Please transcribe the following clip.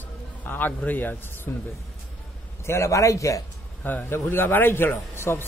আগ্রহী আছে, শুনবে। সেগুলো বাড়াইছে? হ্যাঁ। সে ভুটকা বাড়াইছিল। সব।